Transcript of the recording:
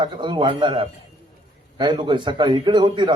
ताकद अजून वाढणार आहे आपली. काही लोक सकाळी इकडे होती.